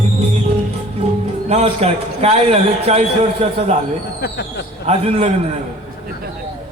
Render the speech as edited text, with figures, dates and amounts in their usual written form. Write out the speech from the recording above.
नमस्कार. काय झालं, 40 वर्षाचं झाले, अजून लग्न नाही होत.